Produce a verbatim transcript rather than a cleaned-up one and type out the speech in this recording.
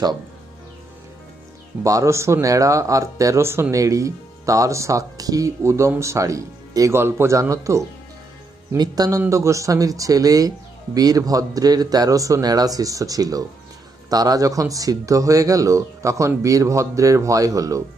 সব। বারোশো ন্যাড়া আর তেরোশো নেড়ি, তার সাক্ষী উদম শাড়ি, এ গল্প জানো তো? নিত্যানন্দ গোস্বামীর ছেলে বীরভদ্রের তেরোশো ন্যাড়া শিষ্য ছিল। তারা যখন সিদ্ধ হয়ে গেল, তখন বীরভদ্রের ভয় হলো।